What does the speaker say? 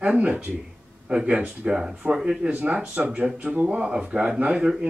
enmity against God, for it is not subject to the law of God, neither